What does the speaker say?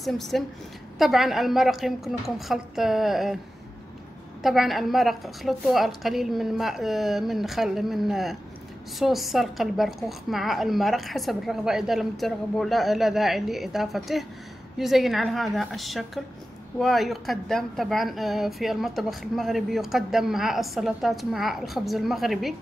السمسم. طبعا المرق يمكنكم خلط، طبعا المرق خلطوا القليل من ماء من خل من صوص سلق البرقوق مع المرق حسب الرغبة، إذا لم ترغبوا لا داعي لإضافته. يزين على هذا الشكل ويقدم طبعا في المطبخ المغربي، يقدم مع السلطات مع الخبز المغربي.